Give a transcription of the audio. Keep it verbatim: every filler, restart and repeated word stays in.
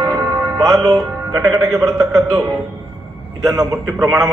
ಬಾಲು ಕಟಕಟಗೆ ಬರತಕ್ಕದ್ದು. ಇದನ್ನು ಮುಟ್ಟಿ ಪ್ರಮಾಣ.